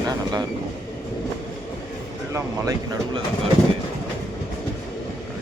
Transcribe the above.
நல்லாயிருக்கும். எல்லாம் மலைக்கு நடுவில் தாங்க இருக்குது.